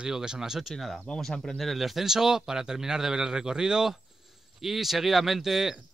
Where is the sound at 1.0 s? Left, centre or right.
Centre.